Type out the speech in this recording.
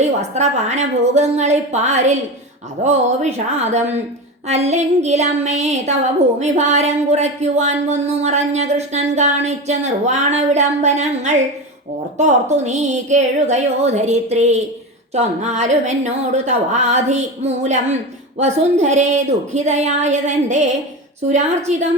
വസ്ത്രപാനഭോഗങ്ങളിപ്പാരിൽ അതോ വിഷാദം. അല്ലെങ്കിലമ്മേ തവ ഭൂമിഭാരം കുറയ്ക്കുവാൻ വന്നു മറഞ്ഞ കൃഷ്ണൻ കാണിച്ച നിർവാണ വിഡംബനങ്ങൾ ഓർത്തോർത്തു നീ കേഴുകയോ ധരിത്രി. ചൊന്നാലും എന്നോടു തവാധി മൂലം വസുന്ധരേ ദുഃഖിതയായതെന്തേ? സുരാർച്ചിതം.